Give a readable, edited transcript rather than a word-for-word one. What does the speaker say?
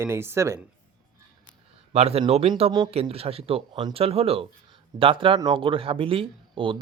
NH 7। ভারতের নবীনতম কেন্দ্রশাসিত অঞ্চল হল দাদরা নগর হাভেলি ও।